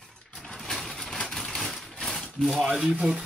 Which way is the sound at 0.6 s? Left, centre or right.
Centre.